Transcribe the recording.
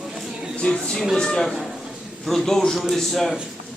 В цих цінностях продовжувалися.